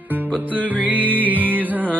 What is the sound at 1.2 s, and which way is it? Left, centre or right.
Music, left.